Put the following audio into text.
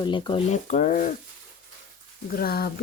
Lekker, lekker. Grabe.